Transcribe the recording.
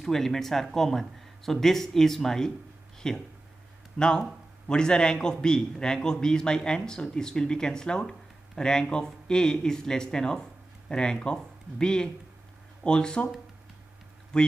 Two elements are common. So this is my here. Now what is the rank of B? Rank of B is my n, so this will be cancelled out. Rank of A is less than of rank of BA. Also we